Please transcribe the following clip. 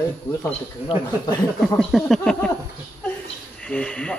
Kuv ib qho tus kheev noj no. Ces kuv noj.